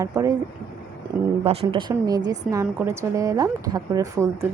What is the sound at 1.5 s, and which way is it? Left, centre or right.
A woman's voice, centre.